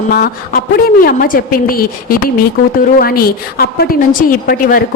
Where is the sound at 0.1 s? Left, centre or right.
Left.